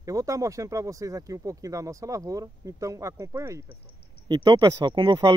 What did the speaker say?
Eu vou estar mostrando para vocês aqui um pouquinho da nossa lavoura, então acompanha aí, pessoal. Então, pessoal, como eu falei